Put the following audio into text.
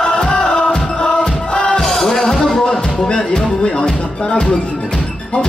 노래를 하다 보면 이런 부분이 나오니까 따라 불러주시면 됩니다. 한번.